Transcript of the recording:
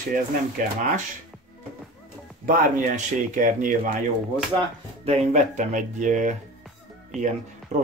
Ez nem kell más. Bármilyen shaker nyilván jó hozzá, de én vettem egy ilyen.